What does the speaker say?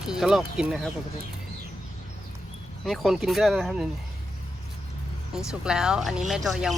กระรอกกินนะครับปกติ นี่คนกินก็ได้นะครับนี่ นี่สุกแล้ว อันนี้แม่จอยยัง